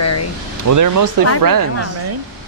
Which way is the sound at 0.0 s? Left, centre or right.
Left.